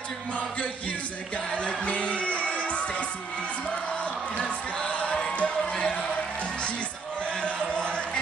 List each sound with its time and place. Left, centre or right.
1.5 s music: left
4.8 s music: left
7.4 s a sound: left